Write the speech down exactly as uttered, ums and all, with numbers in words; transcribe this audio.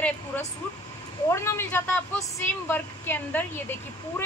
है पूरा सूट। ओढ़ना मिल जाता है आपको सेम वर्क के अंदर। ये देखिए पूरे।